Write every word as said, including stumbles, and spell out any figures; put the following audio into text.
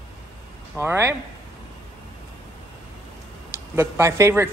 All right. But my favorite